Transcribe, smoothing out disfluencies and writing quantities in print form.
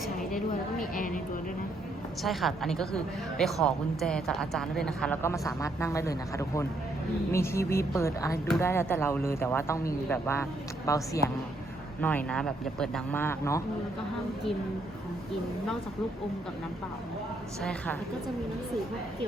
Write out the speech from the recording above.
ใช้ได้ด้วยแล้วก็มีแอร์ในตัวด้วยนะ ใช่ค่ะ อันนี้ก็คือไปขอกุญแจจากอาจารย์ได้เลยนะคะ แล้วก็มาสามารถนั่งได้เลยนะคะ ทุกคน มีทีวีเปิดอะไรดูได้แล้วแต่เราเลย แต่ว่าต้องมีแบบว่าเบาเสียงหน่อยนะ แบบอย่าเปิดดังมากเนาะ แล้วก็ห้ามกินของกินนอกจากลูกอมกับน้ำเปล่านะ ใช่ค่ะ แล้วก็จะมีหนังสือพวกเกี่ยว